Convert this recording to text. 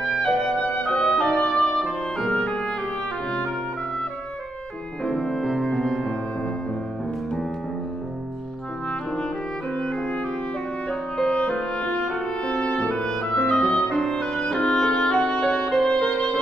(no speech)